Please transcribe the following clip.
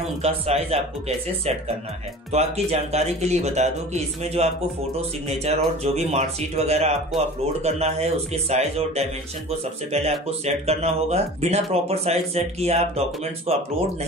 उनका साइज आपको कैसे सेट करना है। तो आपकी जानकारी के लिए बता दूं कि इसमें जो आपको फोटो, सिग्नेचर और जो भी मार्कशीट वगैरह आपको अपलोड करना है उसके साइज और डायमेंशन को सबसे पहले आपको सेट करना होगा। बिना proper size set किए आप डॉक्यूमेंट्स को अपलोड नहीं।